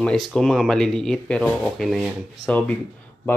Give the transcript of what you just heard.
Mais ko mga maliliit pero okay na yan. So,